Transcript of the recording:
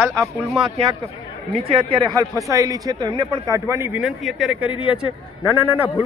હાલ આ પુલમાં ક્યાંક નીચે અત્યારે હાલ ફસાયેલી છે, તો એમને પણ કાઢવાની વિનંતી અત્યારે કરી રહ્યા છે. નાના નાના ભૂલ.